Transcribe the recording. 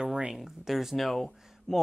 Ring. There's no